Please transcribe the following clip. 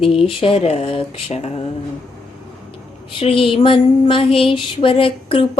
ದೇಶರಕ್ಷಾ. ಶ್ರೀಮನ್ಮಹೇಶ್ವರ.